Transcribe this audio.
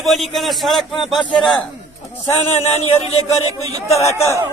बोलिकन सडकमा बसेर साना नानीहरूले गरेको युद्धबाट।